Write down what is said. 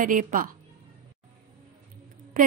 Arepa.